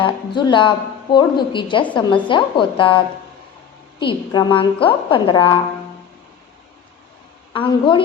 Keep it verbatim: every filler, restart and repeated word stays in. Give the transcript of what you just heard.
जुलाब, पोटदुखीच्या समस्या होतात. टीप क्रमांक पंधरा. आंघोळी.